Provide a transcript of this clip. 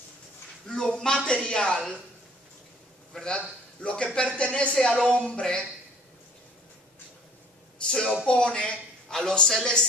Lo material, ¿verdad? Lo que pertenece al hombre se opone a lo celestial.